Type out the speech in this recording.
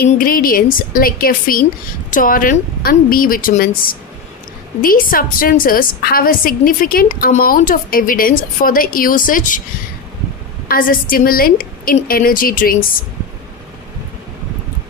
Ingredients like caffeine, taurine, and B vitamins. These substances have a significant amount of evidence for the usage as a stimulant in energy drinks.